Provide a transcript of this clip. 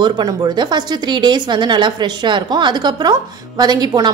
பண்ணும்பொழுது first 3 days வந்து நல்லா ஃப்ரெஷ்ஷாக இருக்கும். அதுக்கப்புறம் வதங்கி போன.